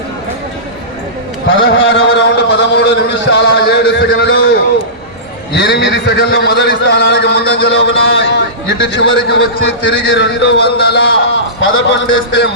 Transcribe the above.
16వ round 13 నిమిషాల 7 సెకండ్లు, 8 సెకండ్లు మొదటి స్థానానికి ముందంజలో ఉన్నాయి. ఇటు చివరికి వచ్చి తిరిగి 211 వేస్తే.